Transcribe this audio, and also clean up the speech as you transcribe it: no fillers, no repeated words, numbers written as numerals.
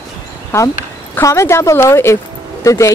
Comment down below if the day